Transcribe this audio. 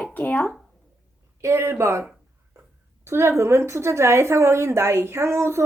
할게요. 1번. 투자금은 투자자의 상황인 나이, 향후.